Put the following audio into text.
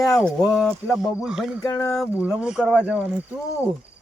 ઓહો, પેલા બબુલભાઈ કણ બોલમણું કરવા જવાનું તું.